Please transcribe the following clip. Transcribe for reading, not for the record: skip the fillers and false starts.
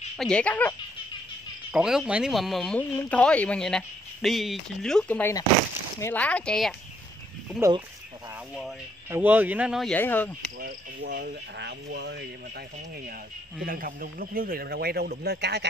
Nó dễ cắt đó. Còn cái khúc mà nếu mà muốn chó gì mà vậy nè, đi lướt trong đây nè, nghe lá nó che cũng được. Thà ông quơ đi. Rồi quơ vậy nó dễ hơn. Ông quơ, ông quơ vậy mà tay không có nghi ngờ. Chứ đang không lúc trước rồi ra quay đâu đụng nó cá.